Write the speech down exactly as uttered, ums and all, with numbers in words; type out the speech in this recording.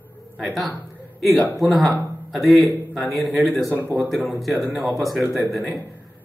ಆಯ್ತಾ? ಈಗ ಪುನಃ ಅದೇ ನಾನೇನು ಹೇಳಿದೆ ಸ್ವಲ್ಪ ಹೊತ್ತಿನ ಮುಂಚೆ ಅದನ್ನೇ ವಾಪಸ್ ಹೇಳ್ತಾ ಇದ್ದೇನೆ.